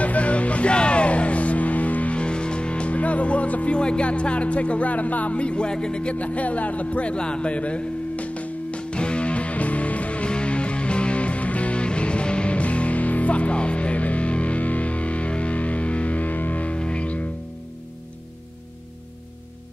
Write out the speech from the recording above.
Yeah! In other words, if you ain't got time to take a ride in my meat wagon, to get the hell out of the breadline, baby. Fuck off, baby.